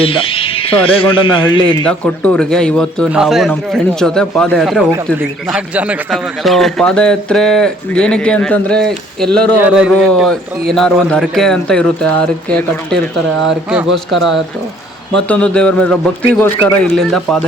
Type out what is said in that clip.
So ಅರೆಗೊಂಡನಹಳ್ಳಿಯಿಂದ ಕೊಟ್ಟೂರಿಗೆ ಇವತ್ತು ನಾವು ನಮ್ಮ ಫ್ರೆಂಡ್ಸ್ ಜೊತೆ ಪಾದಯಾತ್ರೆ ಹೋಗ್ತಿದ್ದೀವಿ. ಸೊ ಪಾದಯಾತ್ರೆ ಏನಕ್ಕೆ ಅಂತಂದರೆ, ಎಲ್ಲರೂ ಅವ್ರವರು ಏನಾದ್ರು ಒಂದು ಹರಕೆ ಅಂತ ಇರುತ್ತೆ, ಆ ಹರಕೆ ಕಟ್ಟಿರ್ತಾರೆ. ಆ ಹರಕೆಗೋಸ್ಕರ ಆಯಿತು, ಮತ್ತೊಂದು ದೇವರ ಮೇಲೆ ಭಕ್ತಿಗೋಸ್ಕರ ಇಲ್ಲಿಂದ ಪಾದ.